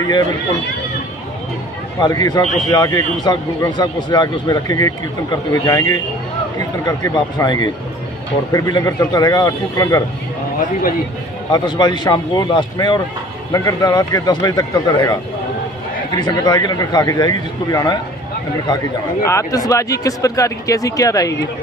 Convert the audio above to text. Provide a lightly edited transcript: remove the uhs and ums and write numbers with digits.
है बिल्कुल पालकी साहब को सजा के, गुरु साहब गुरु ग्रंथ साहब को सजा के उसमें रखेंगे, कीर्तन करते हुए जाएंगे, कीर्तन करके वापस आएंगे और फिर भी लंगर चलता रहेगा, अटूट लंगर। आतिशबाजी शाम को लास्ट में और लंगर रात के 10 बजे तक चलता रहेगा। इतनी संगत आएगी, लंगर खा के जाएगी, जिसको भी आना है लंगर खा के जाना है। आतिशबाजी किस प्रकार की, कैसी क्या रहेगी?